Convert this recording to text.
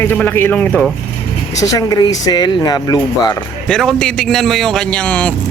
Medyo malaki ilong nito. Isa siyang grizzle na blue bar. Pero kung titignan mo yung kanyang